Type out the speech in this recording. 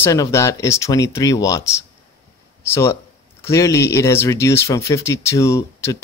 Of that is 23 watts. So clearly it has reduced from 52 to